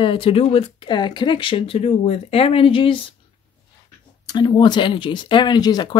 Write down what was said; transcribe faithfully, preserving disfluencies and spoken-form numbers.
Uh, to do with uh, connection, to do with air energies and water energies. Air energies, Aquarius.